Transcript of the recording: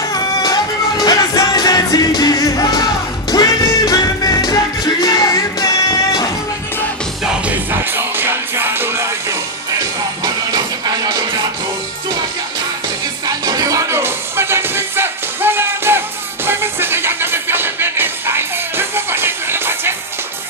And the style that he did, we live in the dream. Don't be sad, no girl can do like you. To a girl, I see the style you do. But then things say, hold on there. When me see the young, if you're living in style, if you got the girl, watch it.